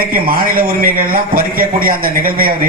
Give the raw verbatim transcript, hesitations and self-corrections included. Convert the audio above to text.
இன்னைக்கு மாநில உரிமைகள் எல்லாம் பறிக்கக்கூடிய அந்த நிகழ்வை அவர்.